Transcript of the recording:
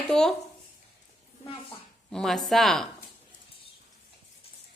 तो? मासा. मासा.